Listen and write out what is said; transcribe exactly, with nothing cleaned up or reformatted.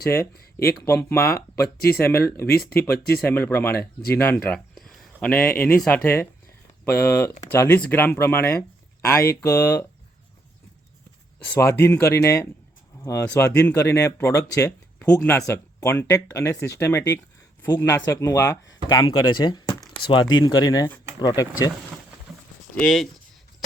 છે એક પંપમાં પચીસ એમએલ, વીસથી પચીસ એમએલ પ્રમાણે જીનાન્ટ્રા અને એની સાથે ચાલીસ ગ્રામ પ્રમાણે આ એક સ્વાધીન કરીને અ, સ્વાધીન કરીને પ્રોડક્ટ છે, ફૂગનાશક, કોન્ટેક્ટ અને સિસ્ટમેટિક ફૂગનાશકનું આ કામ કરે છે. સ્વાધીન કરીને પ્રોડક્ટ છે એ.